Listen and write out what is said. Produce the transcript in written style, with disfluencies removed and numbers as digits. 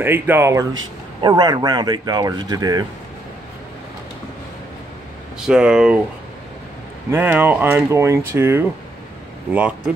$8, or right around $8 to do. So now I'm going to lock the